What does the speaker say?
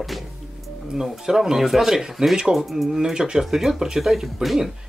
Ну, все равно. Смотри, новичок сейчас придет, прочитайте, блин.